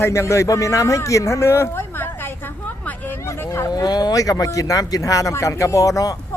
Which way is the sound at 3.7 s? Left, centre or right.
Left.